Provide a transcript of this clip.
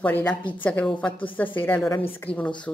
Fuori la pizza che avevo fatto stasera, allora mi scrivono su.